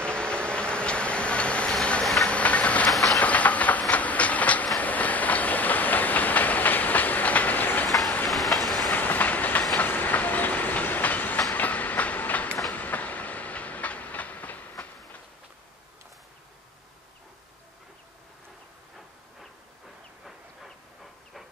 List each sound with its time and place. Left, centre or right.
0.0 s a sound: centre
2.2 s engine: centre
2.9 s train: centre
3.2 s train: left
8.3 s train: centre
8.9 s train: left